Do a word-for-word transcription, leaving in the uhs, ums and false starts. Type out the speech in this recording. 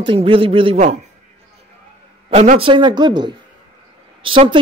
Really, really wrong. I'm not saying that glibly. Something